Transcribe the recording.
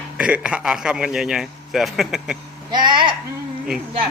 เออ คำกันใหญ่ๆ แซ่บ แซ่บ แซ่